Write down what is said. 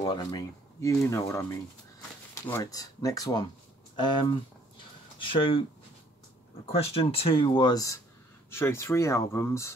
What I mean. You know what I mean. Right, next one. Show question 2 was show 3 albums.